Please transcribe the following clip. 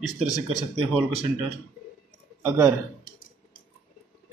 इस तरह से कर सकते हैं होल का सेंटर। अगर।